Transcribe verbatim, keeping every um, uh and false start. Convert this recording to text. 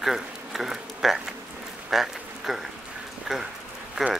Good, good. Back, back, good, good, good.